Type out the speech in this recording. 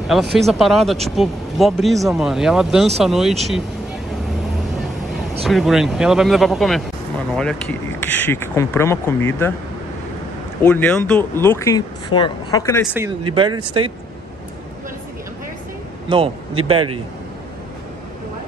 Ela fez a parada, tipo, mó brisa, mano. E ela dança à noite. It's really green. E ela vai me levar pra comer. Mano, olha que chique. Compramos a comida. Olhando, looking for... How can I say Liberty State? You want to see the Empire State? No, Liberty.